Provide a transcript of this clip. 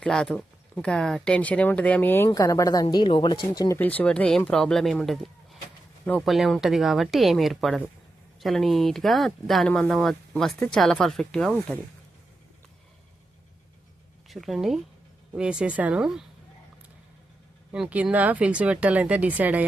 Cloth. ఇంకా tension ఏముంటుంది, ఏం కనబడదండి. లోపల చిన్న చిన్న పిలుసు పెడితే ఏం ప్రాబ్లం ఏముంటుంది, లోపలనే ఉంటుంది కాబట్టి ఏం ఏర్పడదు. చాలా నీట్గా దాని మందం వస్తే చాలా పర్ఫెక్ట్గా ఉంటుంది. చూడండి, వేసేసాను. నేను కింద ఫిల్స్ పెట్టాలంటే డిసైడ్ అయ్యాను.